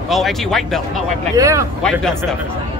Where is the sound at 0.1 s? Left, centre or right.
Centre.